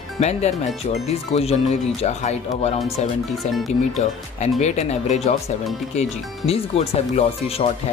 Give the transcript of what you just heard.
When they are mature, these goats generally reach a height of around 70 cm and weight an average of 70 kg. These goats have glossy short hair.